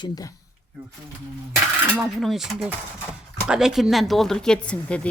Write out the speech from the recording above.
İçinde. Yoksa bunun Ama bunun içinde kalekinden doldur gitsin dedi.